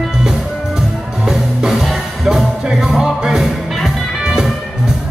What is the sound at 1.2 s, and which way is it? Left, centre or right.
Music, centre.